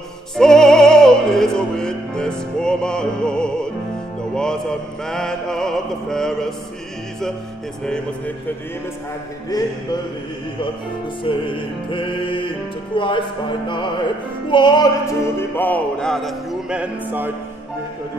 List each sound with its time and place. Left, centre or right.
0.4 s music: centre
11.2 s music: left; by 17.3 s centre